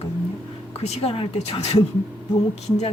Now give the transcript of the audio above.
거든요. 그 시간 할 때 저는 너무 긴장.